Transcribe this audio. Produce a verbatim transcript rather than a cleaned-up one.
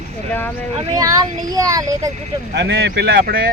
એટલે અમે અમે હાલ ને એ હાલ એક જ કુટુંબ. અને પેલા આપણે.